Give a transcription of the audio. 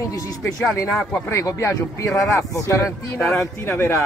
Brindisi speciale in acqua, prego Biagio, birra Raffo, Tarantina. Tarantina Vera.